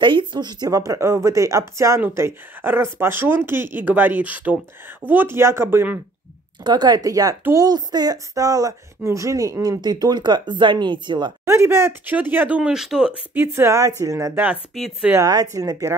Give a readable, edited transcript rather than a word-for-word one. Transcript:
Стоит, слушайте, в этой обтянутой распашонке и говорит, что вот якобы какая-то я толстая стала, неужели не ты только заметила? Ну, ребят, что-то я думаю, что специально, да, специально.